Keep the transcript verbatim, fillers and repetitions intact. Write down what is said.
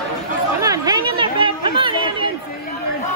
Come on, hang in there, babe. Come on, Andon.